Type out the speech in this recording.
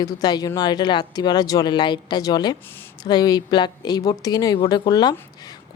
তাই জন্য। আর এটা রাত্রিবেলা জ্বলে, লাইটটা জ্বলে, তাই ওই প্লাগ এই বোর্ড থেকে নিয়ে ওই বোর্ডে করলাম।